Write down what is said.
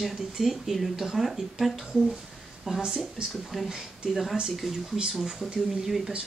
D'été et le drap est pas trop rincé parce que le problème des draps, c'est que du coup ils sont frottés au milieu et pas sur.